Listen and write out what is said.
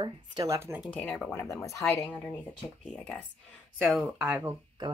Still left in the container, but one of them was hiding underneath a chickpea, I guess. So I will go